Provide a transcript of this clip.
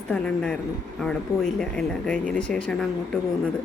സ്ഥലം ഉണ്ടായിരുന്നു, അവിടെ പോയില്ല. എല്ലാം കഴിഞ്ഞതിന് ശേഷമാണ് അങ്ങോട്ട് പോകുന്നത്.